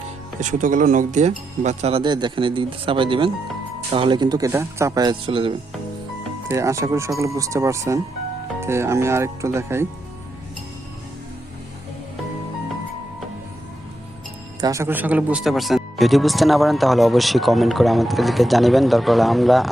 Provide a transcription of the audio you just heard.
এই সুতোগুলো নখ দিয়ে বা চারা দিয়ে দেখেন এদিক দিয়ে চাপাই দিবেন, তাহলে কিন্তু এটা চাপায় চলে যাবে। তো আশা করি সকলে বুঝতে পারছেন। তো আমি আর একটু দেখাই। তো আশা করি সকলে বুঝতে পারছেন। যদি বুঝতে না পারেন তাহলে অবশ্যই কমেন্ট করে আমাদেরকে জানাবেন, দরকার হলে আমরা।